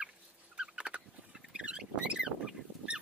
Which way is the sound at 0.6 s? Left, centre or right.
Right.